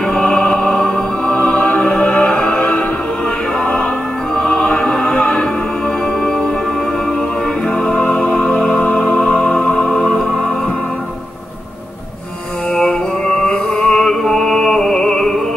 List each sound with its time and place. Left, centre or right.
0.0 s music: centre
4.4 s music: centre
7.6 s music: centre
8.8 s music: left
12.7 s music: centre